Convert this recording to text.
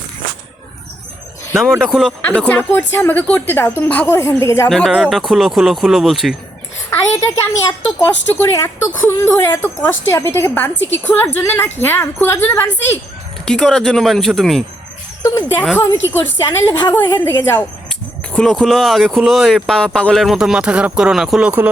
না, ওটা খুলো, ওটা খুলো। আমি যা করছি আমাকে করতে দাও, তুমি ভাগো এখান থেকে, যাও। ভাগো। না, ওটা খুলো, খুলো, খুলো বলছি। আরে এটাকে আমি এত কষ্ট করে, এতক্ষণ ধরে এত কষ্টে আমি এটাকে বানছি কি খোলার জন্য নাকি? হ্যাঁ, আমি খোলার জন্য বানছি। কি করার জন্য বানছো তুমি? তুমি দেখো আমি কি করছি, আনাইলে ভাগো এখান থেকে, যাও। খুলো, খুলো, আগে খুলো। এই পাগলের মতো মাথা খারাপ করো না, খুলো, খুলো।